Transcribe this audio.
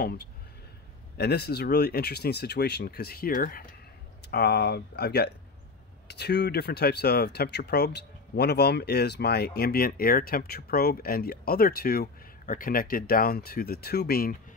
Homes. And this is a really interesting situation because here I've got two different types of temperature probes. One of them is my ambient air temperature probe, and the other two are connected down to the tubing.